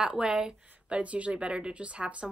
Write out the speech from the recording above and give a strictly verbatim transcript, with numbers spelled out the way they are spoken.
That way, but it's usually better to just have someone.